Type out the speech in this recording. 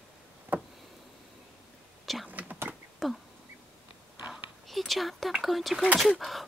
Jump. Boom. He jumped. I'm going to go too.